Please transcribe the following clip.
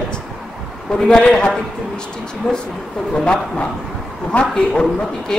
পরিবারের হাতে কিছু মিষ্টি ছিল, শ্রীযুক্ত গোলাপ নাথ উহাকে অন্যদিকে।